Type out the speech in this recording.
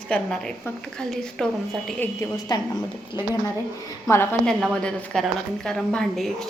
करणार आहे. फक्त खाली स्टोरूमसाठी एक दिवस त्यांना मदतीला घेणार आहे. मला पण त्यांना मदतच करावं लागेल, कारण भांडे.